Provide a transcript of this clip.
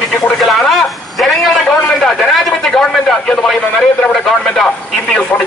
കൊടുക്കലാണ് ജനങ്ങളുടെ ഗവൺമെന്റ്, ജനാധിപത്യ ഗവൺമെന്റ് എന്ന് പറയുന്ന നരേന്ദ്രമോദി ഗവൺമെന്റ് ഇന്ത്യയിൽ ശ്രമിക്കുന്നത്.